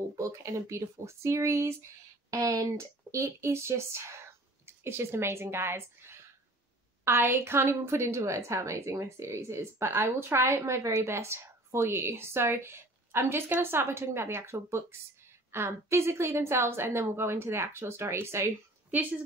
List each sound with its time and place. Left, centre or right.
0.1 s a woman's voice: right
2.3 s a woman's voice: right